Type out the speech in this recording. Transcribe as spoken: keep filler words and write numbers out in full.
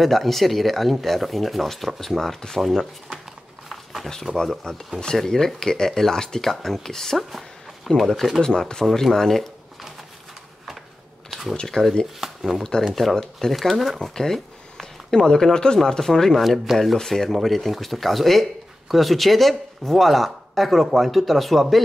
Da inserire all'interno il nostro smartphone. Adesso lo vado ad inserire, che è elastica anch'essa, in modo che lo smartphone rimane. Adesso devo cercare di non buttare in terra la telecamera, ok? In modo che il nostro smartphone rimane bello fermo, vedete, in questo caso. E cosa succede? Voilà, eccolo qua in tutta la sua bellezza.